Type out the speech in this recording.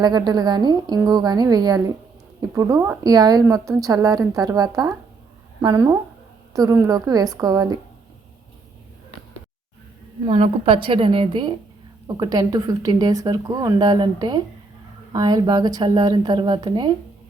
తెల్లగడ్డలు కానీ ఇంగువ కానీ వేయాలి. ఇప్పుడు ఈ ఆయిల్ మొత్తం చల్లారిన తర్వాత మనము తురుములోకి వేసుకోవాలి. మనకు పచ్చడి అనేది ఒక 10 to 15 days వరకు ఉండాలంటే ఆయిల్ బాగా చల్లారిన తర్వాతనే.